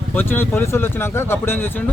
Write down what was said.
వచ్చిన పోలీసు వాళ్ళు వచ్చినాక అప్పుడు ఏం చేసిండు?